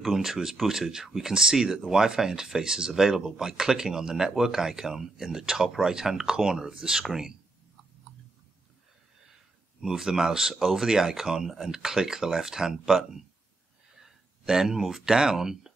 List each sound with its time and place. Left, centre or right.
0.0 s speech: centre
9.8 s speech: centre
14.4 s speech: centre